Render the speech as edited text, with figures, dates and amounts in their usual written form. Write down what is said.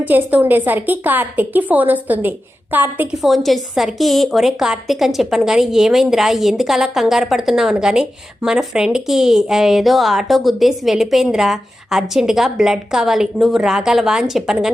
చేస్తూ ఉండేసరికి కార్తిక్కి ఫోన్ వస్తుంది. కార్తిక్కి ఫోన్ చేసేసరికి, ఒరే కార్తిక్ అని చెప్పాను కానీ ఏమైందిరా, ఎందుకు అలా కంగారు పడుతున్నావు అనగానే, మన ఫ్రెండ్కి ఏదో ఆటో గుద్దేసి వెళ్ళిపోయిందిరా, అర్జెంటుగా బ్లడ్ కావాలి, నువ్వు రాగలవా అని చెప్పాను. కానీ.